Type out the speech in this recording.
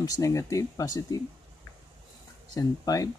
Negative, positive. Send 5.